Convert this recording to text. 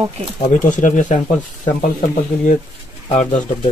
अभी तो सिर्फ ये सैंपल के लिए 8-10 डब्बे।